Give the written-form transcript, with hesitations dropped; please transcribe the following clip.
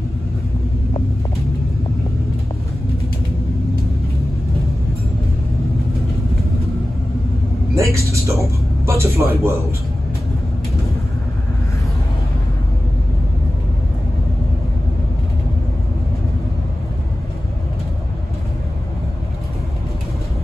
Next stop, Butterfly World.